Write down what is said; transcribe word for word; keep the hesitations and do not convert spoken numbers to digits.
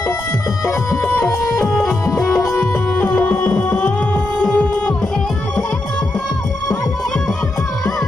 জীবনে আছে কত ভালো।